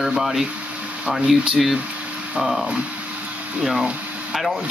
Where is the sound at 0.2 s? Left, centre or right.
Centre.